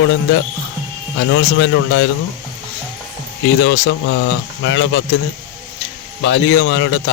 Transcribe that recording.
ബോർഡിന്റെ അനൗൺസ്മെന്റ് ഉണ്ടായിരുന്നു. ഈ ദിവസം മേള 10-ന് ബാലികമാരുടെ.